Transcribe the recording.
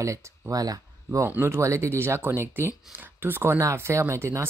Voilà. Bon, notre wallet est déjà connectée. Tout ce qu'on a à faire maintenant,